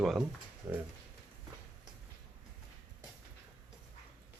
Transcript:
예.